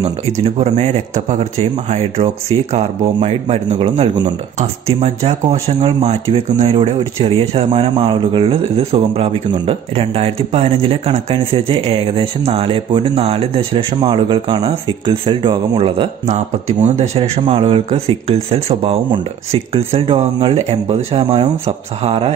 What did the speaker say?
ഇതിനു പുറമെ രക്തപ്പകർച്ചയും ഹൈഡ്രോക്സി കാർബോമൈഡ് മരുന്നുകളും നൽകുന്നുണ്ട്. അസ്ഥിമജ്ജ കോശങ്ങൾ മാറ്റിവെക്കുന്നതിലൂടെ ഒരു ചെറിയ ശതമാനം ആളുകളിൽ ഇത് സുഖം പ്രാപിക്കുന്നുണ്ട്. 2015 കണക്കനുസരിച്ച് ഏകദേശം 4.4 ദശലക്ഷം ആളുകൾക്കാണ് സിക്കിൾ സെൽ രോഗമുള്ളത്. 43 ദശലക്ഷം ആളുകൾക്ക് സിക്കിൾ സെൽ സ്വഭാവമുണ്ട്. സിക്കിൾ സെൽ രോഗങ്ങളിൽ 80% സബ് സഹാറ